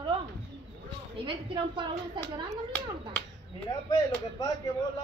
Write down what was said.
Y vete a tirar un palo, uno está llorando, mierda. Mira, pues, lo que pasa es que vos la